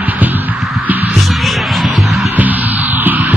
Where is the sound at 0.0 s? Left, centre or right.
Right.